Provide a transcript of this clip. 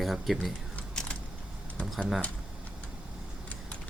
ครับเก็บนี้ สำคัญมาก